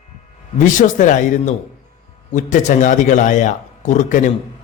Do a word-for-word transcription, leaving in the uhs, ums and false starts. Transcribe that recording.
വിശ്വസ്തരായിരുന്നു ഉറ്റ ചങ്ങാതികളായ കുറുക്കനും.